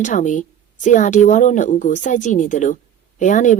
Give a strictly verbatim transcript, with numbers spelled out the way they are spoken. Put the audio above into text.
ထောင်ပြီးဆရာဒေဝတို့နှစ်ဦးကိုစိုက်ကြည့်နေတယ်လို့ဘယ်ကနေ။